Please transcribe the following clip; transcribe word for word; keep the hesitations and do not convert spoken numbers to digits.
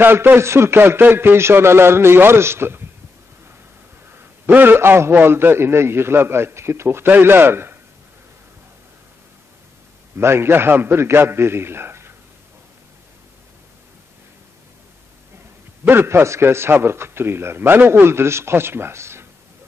Kaltak surkaltak peshonalarini yorishdi. Bir ahvolda ina yig'lab aytdiki, to'xtanglar. Menga ham bir gap beringlar. Bir pasga sabr qilib turinglar. Meni o'ldirish qochmas.